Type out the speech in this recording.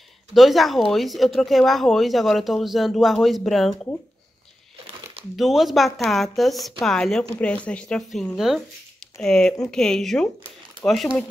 Dois arroz, eu troquei o arroz, agora eu tô usando o arroz branco. Duas batatas palha, eu comprei essa extra fina. Um queijo, gosto muito.